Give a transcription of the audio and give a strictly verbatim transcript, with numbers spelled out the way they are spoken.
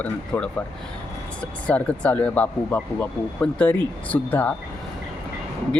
थोडंफार स- सारखंच चालू आहे, बापू बापू बापू. पण तरीसुद्धा.